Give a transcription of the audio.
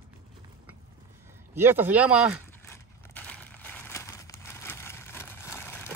Y esta se llama.